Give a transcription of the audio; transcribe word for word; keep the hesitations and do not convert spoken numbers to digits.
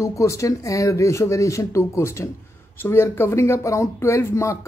Two question and ratio variation two question. So we are covering up around twelve mark.